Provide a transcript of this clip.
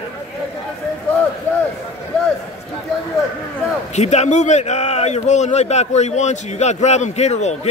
Keep that movement. You're rolling right back where he wants you. You got to grab him. Gator roll.